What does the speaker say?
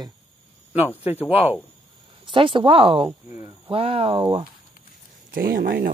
No, Stacey Wall. Stacey Wall? Yeah. Wow. Damn, I ain't know.